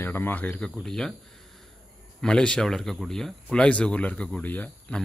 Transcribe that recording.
இடமாக இருக்கக்கூடிய மலேசியாவில் இருக்கக்கூடிய குலாய் ஜொகூரில் இருக்கக்கூடிய நம்ம.